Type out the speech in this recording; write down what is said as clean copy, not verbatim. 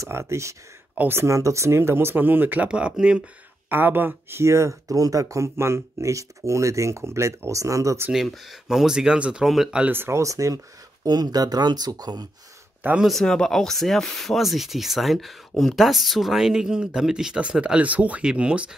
Großartig auseinanderzunehmen. Da muss man nur eine Klappe abnehmen, aber hier drunter kommt man nicht, ohne den komplett auseinanderzunehmen. Man muss die ganze Trommel alles rausnehmen, um da dran zu kommen. Da müssen wir aber auch sehr vorsichtig sein, um das zu reinigen, damit ich das nicht alles hochheben muss.